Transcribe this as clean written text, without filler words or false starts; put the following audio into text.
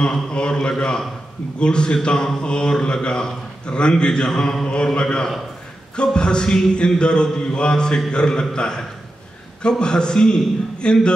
और लगा, गुलसितां और लगा, रंग जहां और लगा। कब हसी इन दरो दीवार से घर लगता है, कब हसी इन।